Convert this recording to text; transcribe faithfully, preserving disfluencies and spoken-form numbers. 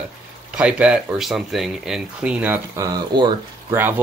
pipette or something and clean up, uh, or gravel.